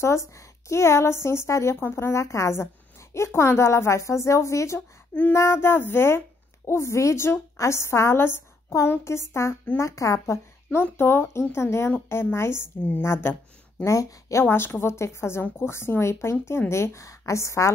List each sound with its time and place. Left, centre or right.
0.4 s a woman's voice: left
10.8 s speech: left
13.8 s speech: left
14.4 s speech: left